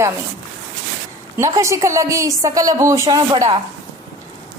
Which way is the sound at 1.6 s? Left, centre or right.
Centre.